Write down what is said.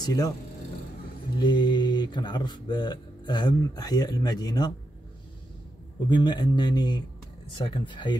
سلسلة اللي كنعرف بأهم أحياء المدينة، وبما أنني ساكن في حي.